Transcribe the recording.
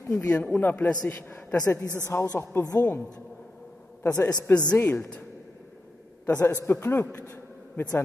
Wir ihn unablässig, dass er dieses Haus auch bewohnt, dass er es beseelt, dass er es beglückt mit seiner